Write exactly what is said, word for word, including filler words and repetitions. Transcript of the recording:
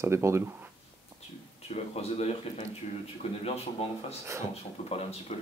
Ça dépend de nous. Tu, tu vas croiser d'ailleurs quelqu'un que tu, tu connais bien sur le banc d'en face, si on peut parler un petit peu.